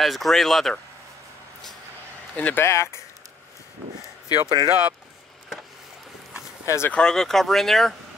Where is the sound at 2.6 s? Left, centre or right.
Left.